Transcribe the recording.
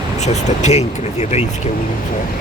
Przez te piękne wiedeńskie ulice.